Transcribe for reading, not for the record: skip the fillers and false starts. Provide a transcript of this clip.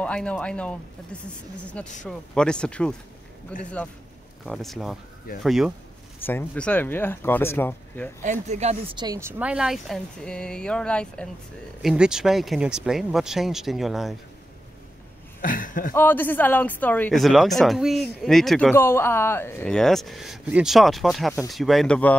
I know, but this is not true. What is the truth? God is love. God is love. Yeah. For you? Same? The same, yeah. God is love. Yeah. And God has changed my life and your life and... In which way? Can you explain? What changed in your life? Oh, this is a long story. It's a long story. And we need to go. Yes. In short, what happened? You were in the world.